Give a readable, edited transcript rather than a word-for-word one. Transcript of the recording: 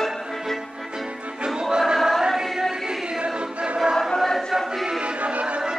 Nu panaro chino chino, tutte fragole 'e ciardino.